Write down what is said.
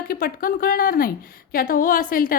की पटकन कळणार नाही की आता ओ असेल त्या.